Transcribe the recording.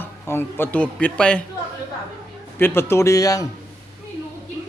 ห้องประตูปิดไป ปิดประตูดียัง ไม่รู้กิน